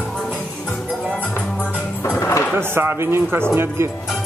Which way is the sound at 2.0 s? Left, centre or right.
Left.